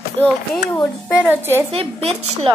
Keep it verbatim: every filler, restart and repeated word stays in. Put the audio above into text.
Okay, ఈ would పేరు వచ్చేసి బిర్చ్.